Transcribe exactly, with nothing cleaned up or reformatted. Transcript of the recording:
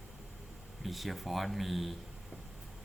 มี shear force มี